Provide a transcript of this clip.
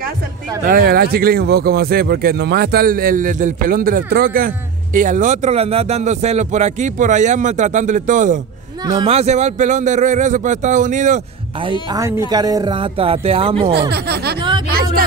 Ay, verdad, Chiclín, vos cómo sé, porque nomás está el del pelón de la troca y al otro le andás dando celo por aquí, por allá, maltratándole todo. No. Nomás se va el pelón de regreso para Estados Unidos. Ay, ay, mi cara de rata, te amo. No,